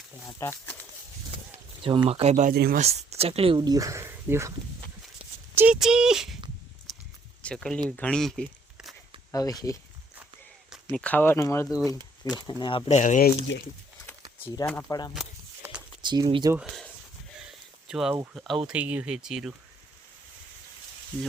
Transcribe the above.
આટા જો મકાઈ બાજરી મસ્ત ચકલી ઉડ્યું. જો ચીચી ચકલી ઘણી છે હવે છે ને ખાવાનું મળતું હોય. અને આપણે હવે આવી ગયા જીરાના પડામાં. જીરું જો જો આવું આવું થઈ ગયું છે જીરું. જો.